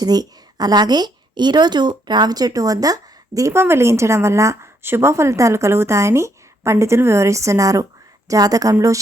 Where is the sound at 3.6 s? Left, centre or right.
Right.